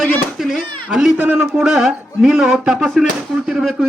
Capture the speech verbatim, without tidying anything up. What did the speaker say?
ಬರ್ತೀನಿ, ಅಲ್ಲಿ ತನಕ ಕೂಡ ನೀನು ತಪಸ್ಸಿನಲ್ಲಿ ಕುಳಿತಿರ್ಬೇಕು.